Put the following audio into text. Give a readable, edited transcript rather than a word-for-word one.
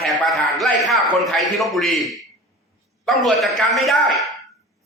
แหกปาทานไล่ฆ่าคนไทยที่ลพบุรี ตำรวจจัดการไม่ได้